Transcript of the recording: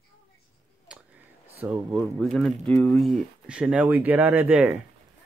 So what we're gonna do here, Shinawi, get out of there.